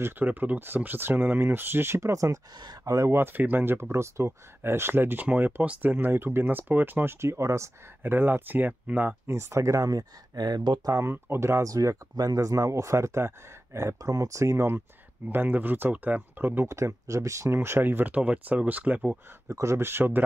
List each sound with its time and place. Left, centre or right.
0.0 s speech: right
3.1 s speech: right
7.2 s speech: right
8.0 s speech: right
9.3 s speech: right
10.9 s speech: right
11.7 s speech: right
15.2 s speech: right
16.6 s speech: right
19.4 s speech: right